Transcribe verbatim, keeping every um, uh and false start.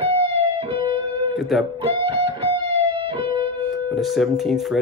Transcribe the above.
Get that on the seventeenth fret.